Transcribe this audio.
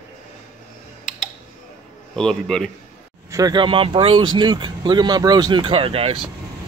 I love you, buddy. Check out my bro's new, look at my bro's new car, guys.